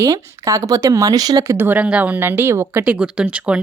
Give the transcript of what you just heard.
కాకపోతే మనుషులకి దూరంగా ఉండండి, ఒక్కటి గుర్తుంచుకోండి.